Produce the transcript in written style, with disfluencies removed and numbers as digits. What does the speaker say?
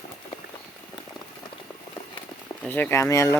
দর্শক, আমি আল্লাহ।